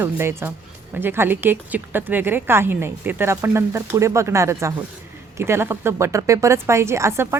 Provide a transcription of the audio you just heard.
ठेवून द्यायचं, म्हणजे खाली केक चिकटत वगैरे काही नाही. ते तर आपण नंतर पुढे बघणारच आहोत की त्याला फक्त बटर पेपरच पाहिजे असं पण.